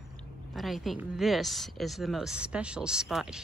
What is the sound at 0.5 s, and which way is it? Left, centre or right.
Speech, centre.